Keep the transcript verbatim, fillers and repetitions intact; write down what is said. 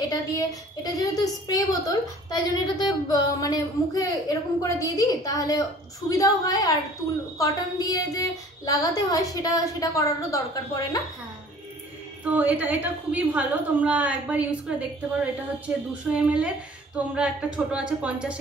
এটা দিয়ে, এটা যেহেতু স্প্রে বোতল তাই জন্য এটাতে মানে মুখে এরকম করে দিয়ে দিই, তাহলে সুবিধাও হয়, আর তুল কটন দিয়ে যে লাগাতে হয় সেটা সেটা করারও দরকার পড়ে না। হ্যাঁ, তো এটা এটা খুবই ভালো, তোমরা একবার ইউজ করে দেখতে পারো। এটা হচ্ছে দুশো এমএল এর, তোমরা একটা ছোট আছে পঞ্চাশ।